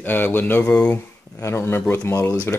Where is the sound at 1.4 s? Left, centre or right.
Left.